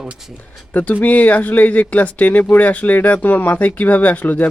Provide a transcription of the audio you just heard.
করছি। তো তুমি আসলে এই যে ক্লাস 10-এ পড়ে আসলে এটা তোমার মাথায় কিভাবে আসলো যে?